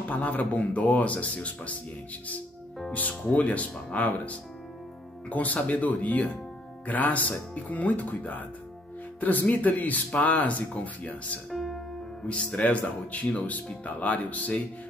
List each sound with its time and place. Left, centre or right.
0.1 s speech: left
2.9 s speech: left
5.3 s speech: left
11.5 s music: centre
12.3 s speech: left